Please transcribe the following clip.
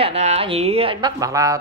Anh Bắc bảo là.